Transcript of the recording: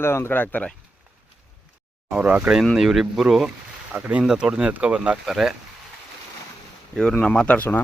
ಒಂದು ಕಡೆ ಹಾಕ್ತಾರೆ ಅವರು. ಆ ಕಡೆಯಿಂದ ಇವರಿಬ್ಬರು ಆ ಕಡೆಯಿಂದ ತೋಟದಿಂದ ಎತ್ಕೊಬಂದು ಹಾಕ್ತಾರೆ. ಇವ್ರನ್ನ ಮಾತಾಡ್ಸೋಣ.